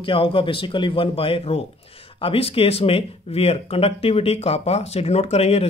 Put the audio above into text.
क्या होगा, basically 1 by rho. अब इस केस में वेयर कंडक्टिविटी कापा से डिनोट करेंगे,